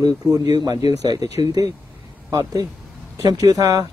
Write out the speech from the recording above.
លើខ្លួនយើងបានយើងស្រែកតែឈឺទេអត់ទេខ្ញុំជឿថា។